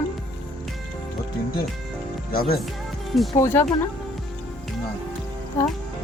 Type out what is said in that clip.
ভোর 3টে যাবে? পৌঁছাবো না? না। তা?